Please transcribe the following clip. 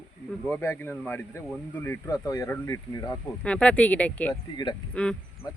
ಈ ಗ್ರೋ ಬ್ಯಾಗಿನಲ್ಲಿ ಮಾಡಿದ್ರೆ 1 ಲೀಟರ್ ಅಥವಾ 2 ಲೀಟರ್ ನೀರು ಹಾಕ್ಬೋದು. ಪ್ರತಿ ಗಿಡಕ್ಕೆ. ಪ್ರತಿ ಗಿಡಕ್ಕೆ. ಮತ್ತೆ.